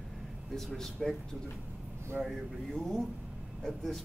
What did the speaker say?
with respect to the variable u at this